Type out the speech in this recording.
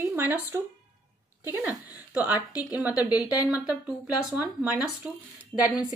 Minus 2, ठीक है ना। तो RT मतलब डेल्टा एन मतलब 2 plus 1 minus 2, that means।